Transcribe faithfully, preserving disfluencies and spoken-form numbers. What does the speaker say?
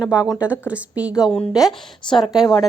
బాగుంటుంది. క్రిస్పీగా ఉండే సొరకాయ వడ.